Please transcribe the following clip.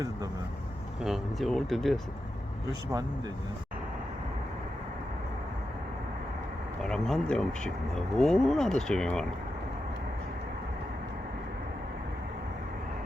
된다면. 어, 이제 올 때 됐어. 10시 반인데 이제. 바람 한 점 없이 너무나도 조용하네.